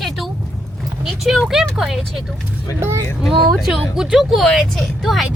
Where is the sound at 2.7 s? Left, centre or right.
Right.